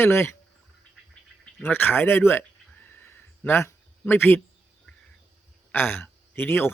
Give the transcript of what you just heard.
เลย นะขายได้ด้วย นะ ไม่ผิด ทีนี้โอ